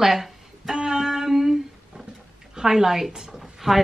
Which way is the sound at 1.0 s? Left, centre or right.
Centre.